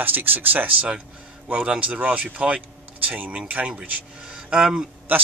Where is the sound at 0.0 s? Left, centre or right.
Right.